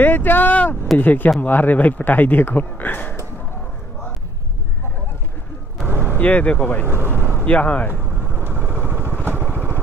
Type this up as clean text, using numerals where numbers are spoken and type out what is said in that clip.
ये क्या मार रहे भाई, पटाई देखो। ये देखो भाई यहाँ है।